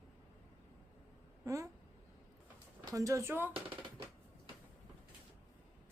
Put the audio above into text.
응? 던져줘?